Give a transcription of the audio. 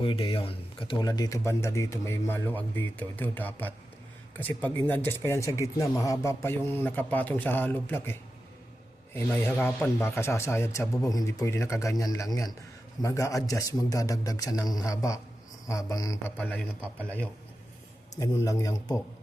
Pwede yon. Katulad dito, banda dito, may maluwag dito. Ito dapat. Kasi pag in-adjust pa yan sa gitna, mahaba pa yung nakapatong sa hollow block eh. Eh may harapan, baka sasayad sa bubong, hindi pwede nakaganyan lang yan. Mag-a-adjust, magdadagdag siya ng haba habang papalayo na papalayo. Ganun lang yan po.